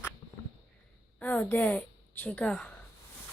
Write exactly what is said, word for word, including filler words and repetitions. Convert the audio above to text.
아, 네. 제가.